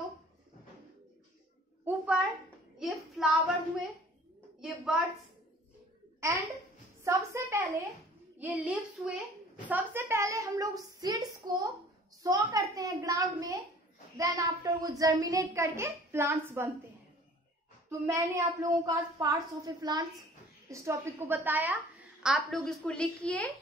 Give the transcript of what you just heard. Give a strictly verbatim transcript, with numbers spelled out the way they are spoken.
ऊपर ये फ्लावर हुए, ये बड्स, एंड सबसे पहले ये लीव्स हुए। सबसे पहले हम लोग सीड्स को सो करते हैं ग्राउंड में, then after वो जर्मिनेट करके प्लांट्स बनते हैं। तो मैंने आप लोगों का आज parts of A plants इस टॉपिक को बताया। आप लोग इसको लिखिए।